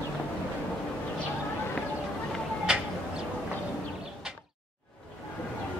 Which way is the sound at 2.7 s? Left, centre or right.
Centre.